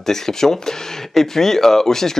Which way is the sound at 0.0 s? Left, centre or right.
Centre.